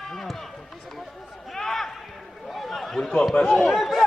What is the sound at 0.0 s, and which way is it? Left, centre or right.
Run, centre.